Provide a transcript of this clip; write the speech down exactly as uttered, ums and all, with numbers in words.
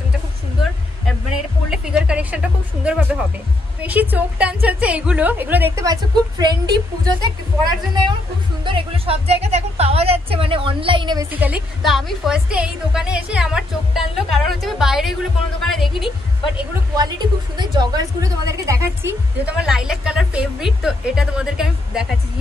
এটা খুব সুন্দর, মানে এটা পরলে ফিগার কারেকশনটা খুব সুন্দরভাবে হবে। বেশি চোখ টানছে হচ্ছে এগুলো, এগুলো দেখতে পাচ্ছ খুব ট্রেন্ডি, পুজোতে পরার জন্য এখন খুব সুন্দর। এগুলো সব জায়গাতে এখন পাওয়া যাচ্ছে, মানে অনলাইনে বেসিক্যালি। তো আমি ফার্স্টে এই দোকানে এসে আমার চোখ টানলো, কারণ হচ্ছে আমি বাইরে এগুলো কোনো দোকানে দেখিনি, বাট এগুলো কোয়ালিটি খুব সুন্দর। জগার্স গুলো তোমাদেরকে দেখাচ্ছি, যেহেতু আমার lilac colour favourite, তো এটা তোমাদেরকে আমি দেখাচ্ছি।